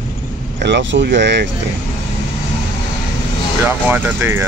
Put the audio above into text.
El lado suyo es este. Cuidado con este tigre.